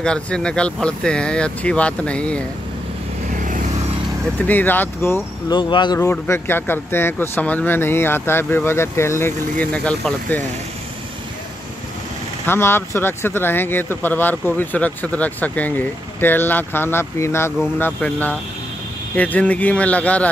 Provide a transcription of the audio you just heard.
घर से निकल पड़ते हैं, ये अच्छी बात नहीं है। इतनी रात को लोग बाग रोड पे क्या करते हैं कुछ समझ में नहीं आता है, बेवजह टहलने के लिए निकल पड़ते हैं। हम आप सुरक्षित रहेंगे तो परिवार को भी सुरक्षित रख सकेंगे। टहलना, खाना पीना, घूमना फिरना ये ज़िंदगी में लगा।